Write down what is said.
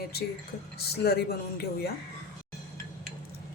याची एक स्लरी बनवून घेऊया.